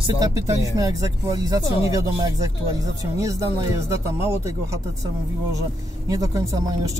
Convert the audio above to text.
Pytaliśmy, jak z aktualizacją, nie wiadomo jak z aktualizacją, nieznana jest data, mało tego, HTC mówiło, że nie do końca mają jeszcze